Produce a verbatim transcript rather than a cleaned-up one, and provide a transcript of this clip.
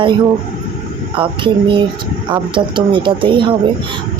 যাই হোক, আখের মেয়ের আবদার তো মেটাতেই হবে।